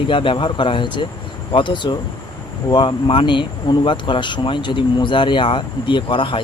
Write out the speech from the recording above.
ব্যবহার করা হয়েছে, অথচ মানে অনুবাদ করার সময় যদি মোজারেয়া দিয়ে করা হয়।